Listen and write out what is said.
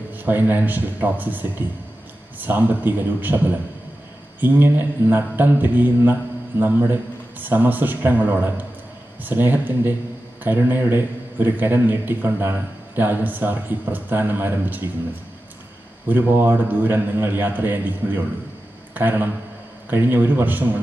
Financial toxicity, സാമ്പത്തിക രൂക്ഷഫലം. ഇങ്ങനെ നട്ടം തിരിയുന്ന നമ്മുടെ സമസൃഷ്ടങ്ങളോട് സ്നേഹത്തിന്റെ കരുണയുടെ ഒരു കരം നീട്ടിക്കൊണ്ടാണ് രാജൻ സാർ ഈ പ്രസ്ഥാനം ആരംഭിച്ചിരിക്കുന്നത്. ഒരുപാട് ദൂരം നിങ്ങൾ യാത്ര ചെയ്യാനിരിക്കുന്നതേ ഉള്ളൂ. കാരണം കഴിഞ്ഞ ഒരു വർഷം കൊണ്ട്.